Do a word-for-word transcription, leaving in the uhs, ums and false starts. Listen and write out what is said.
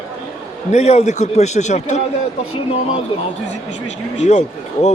Ne geldi kırk beşte çarptın? Herhalde taşı normaldir. altı yüz yetmiş beş gibi bir şey. Yok. O.